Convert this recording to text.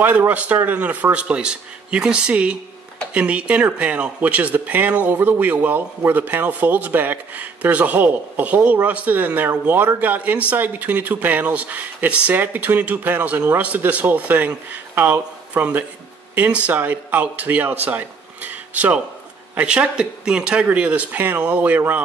Why the rust started in the first place. You can see in the inner panel, which is the panel over the wheel well where the panel folds back, there's a hole. A hole rusted in there. Water got inside between the two panels. It sat between the two panels and rusted this whole thing out from the inside out to the outside. So I checked the integrity of this panel all the way around.